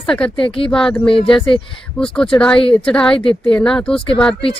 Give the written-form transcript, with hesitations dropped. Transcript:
ऐसा करते हैं कि बाद में जैसे उसको चढ़ाई चढ़ाई देते हैं ना, तो उसके बाद पीछे।